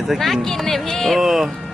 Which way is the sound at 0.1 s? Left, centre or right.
Centre.